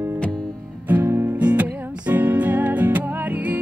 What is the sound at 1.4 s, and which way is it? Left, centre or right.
Music, right.